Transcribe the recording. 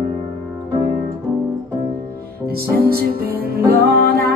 And since you've been gone,